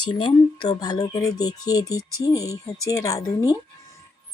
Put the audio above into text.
ছিলেন, তো ভালো করে দেখিয়ে দিচ্ছি। এই হচ্ছে রাঁধুনি।